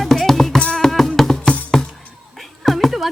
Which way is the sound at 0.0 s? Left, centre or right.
Centre.